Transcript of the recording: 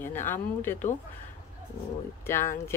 얘는 아무래도 입장.